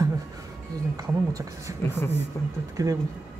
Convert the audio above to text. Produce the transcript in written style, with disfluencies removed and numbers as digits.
지금 감을 못 잡겠어요. 지금 어떻게 되고.